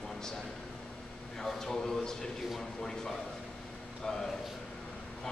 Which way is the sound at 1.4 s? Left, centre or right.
Centre.